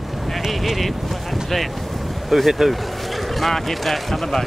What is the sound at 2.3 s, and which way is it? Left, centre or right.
Speech, centre.